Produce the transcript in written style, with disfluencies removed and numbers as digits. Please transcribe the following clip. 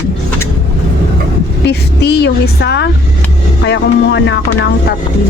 50 yung isa. Kaya kumuha na ako ng tatlo.